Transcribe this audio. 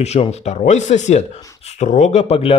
Причем второй сосед строго поглядывал.